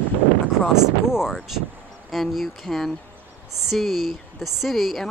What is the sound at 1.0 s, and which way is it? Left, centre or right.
Speech, centre.